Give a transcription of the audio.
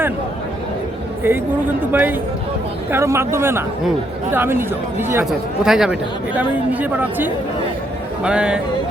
এই গরু কিন্তু ভাই কারো মাধ্যমে না, এটা আমি নিজে নিজে। আচ্ছা, কোথায় যাবে এটা? এটা আমি নিজে পাঠাচ্ছি, মানে।